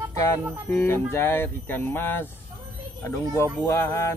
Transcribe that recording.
Ikan jair, ikan mas, adong buah-buahan.